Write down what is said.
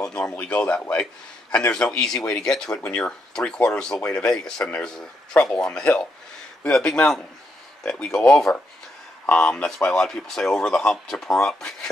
Don't normally go that way. And there's no easy way to get to it when you're three-quarters of the way to Vegas and there's trouble on the hill. We have a big mountain that we go over. That's why a lot of people say over the hump to Pahrump.